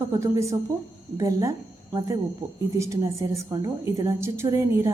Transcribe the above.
ಕೊತ್ತಂಬರಿ ಸೊಪ್ಪು, ಬೆಲ್ಲ ಮತ್ತು ಉಪ್ಪು ಇದಿಷ್ಟನ್ನು ಸೇರಿಸ್ಕೊಂಡು ಇದನ್ನು ಚುಚ್ಚುರೇ ನೀರು.